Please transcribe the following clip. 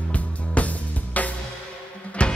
(no speech)